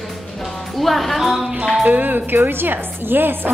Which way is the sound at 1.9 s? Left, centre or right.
Right.